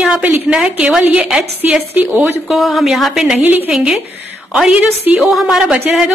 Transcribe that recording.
यहाँ पे लिखना है, केवल ये HCH3O को हम यहाँ पे नहीं लिखेंगे और ये जो CO हमारा बचे रहेगा।